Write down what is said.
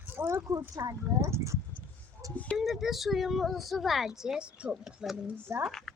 Onu kurtardık. Şimdi de suyumuzu vereceğiz tavuklarımıza.